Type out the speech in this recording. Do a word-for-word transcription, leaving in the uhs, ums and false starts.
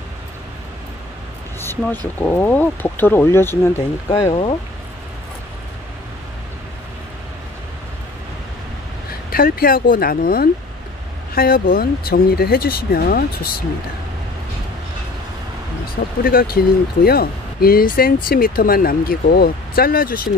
심어주고 복토를 올려주면 되니까요. 탈피하고 남은 하엽은 정리를 해주시면 좋습니다. 그래서 뿌리가 길고요. 일 센티미터만 남기고 잘라주시는